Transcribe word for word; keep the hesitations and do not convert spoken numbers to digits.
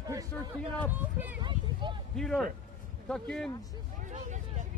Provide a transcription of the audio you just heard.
Pick thirteen up. Peter, tuck in.